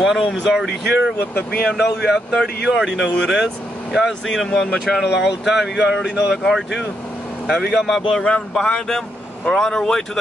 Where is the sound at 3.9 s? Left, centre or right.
Centre.